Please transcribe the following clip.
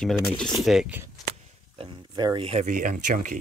Millimeters thick and very heavy and chunky.